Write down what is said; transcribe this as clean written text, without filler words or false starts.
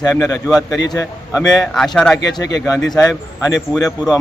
સાહેબને રજૂઆત કરી છે. અમે આશા રાખીએ છીએ કે ગાંધી સાહેબ આને પૂરેપૂરો.